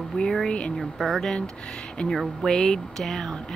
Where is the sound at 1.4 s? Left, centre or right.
Left.